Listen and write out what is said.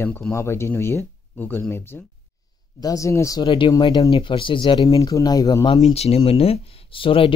मैदामखौ माबायदि नुयो गुगोल मेपजों। दा जोङो चराइदेव मैदामनि फारसे जारिमिनखौ नायोबा मा मिन्थिनो मोनो? चराइदेव।